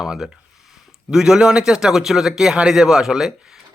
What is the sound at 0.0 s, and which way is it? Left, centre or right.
A man's voice, centre.